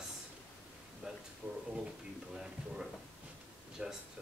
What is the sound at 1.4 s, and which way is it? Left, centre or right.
Speech, right.